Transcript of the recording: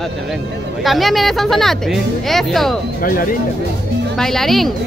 Vengo. ¿También viene Sonsonate? Sí, eso. Bailarín también. Bailarín.